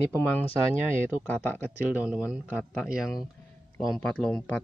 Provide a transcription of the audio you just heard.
Ini pemangsanya yaitu katak kecil teman-teman, katak yang lompat-lompat.